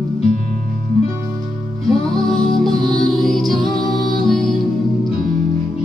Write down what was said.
Oh, my darling.